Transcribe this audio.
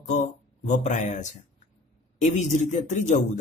ક વપરાયા છે. એવી જ રીતે ત્રીજો.